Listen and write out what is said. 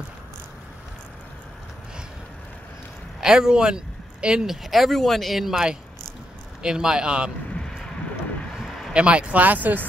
Everyone in my classes.